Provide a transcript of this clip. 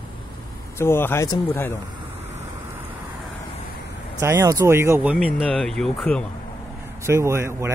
这我还真不太懂。咱要做一个文明的游客嘛，所以我来。